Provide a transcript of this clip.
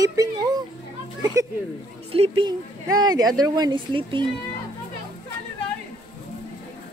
Sleeping, oh. Sleeping. Ah, the other one is sleeping.